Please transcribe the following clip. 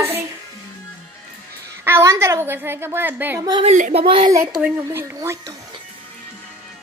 Aguántalo porque sé que puedes ver. Vamos a verle, vamos a darle esto, venga, venga. Esto.